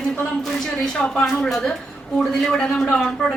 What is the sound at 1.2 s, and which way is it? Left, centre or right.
Speech, centre.